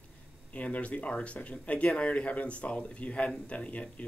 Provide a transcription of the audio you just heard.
And there's the R extension. Again, I already have it installed. If you hadn't done it yet, you